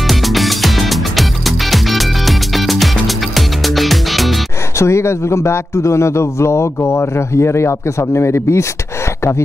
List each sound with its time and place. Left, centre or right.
0.1 s music: centre
4.7 s a man's voice: left